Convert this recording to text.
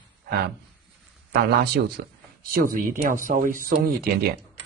啊，拉袖子，袖子一定要稍微松一点点。